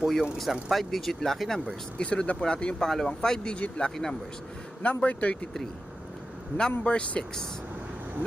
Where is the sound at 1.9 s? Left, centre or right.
Centre.